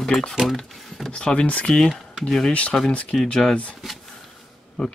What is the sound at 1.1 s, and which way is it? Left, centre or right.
Speech, centre.